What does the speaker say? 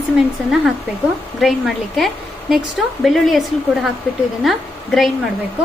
ಹಸಿಮೆಣಸನ್ನು ಹಾಕಬೇಕು ಗ್ರೈಂಡ್ ಮಾಡಲಿಕ್ಕೆ. ನೆಕ್ಸ್ಟು ಬೆಳ್ಳುಳ್ಳಿ ಹೆಸರು ಕೂಡ ಹಾಕಿಬಿಟ್ಟು ಇದನ್ನು ಗ್ರೈಂಡ್ ಮಾಡಬೇಕು.